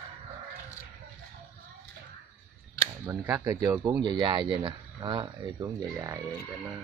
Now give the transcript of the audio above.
Mình cắt rồi chừa cuốn dài dài vậy nè, đó, thì cuốn dài dài vậy cho nó.